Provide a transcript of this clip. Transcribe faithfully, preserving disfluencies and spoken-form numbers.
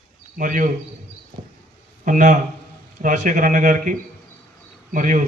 మరియు అన్న రాజశేఖర్ అన్న గారికి మరియు.